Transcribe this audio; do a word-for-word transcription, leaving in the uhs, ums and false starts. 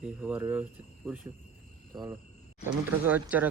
સવારે વ્યવસ્થિત પૂરશું. ચાલો તો મિત્રો, તો અત્યારે.